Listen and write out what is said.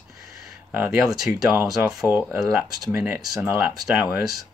The other two dials are for elapsed minutes and elapsed hours.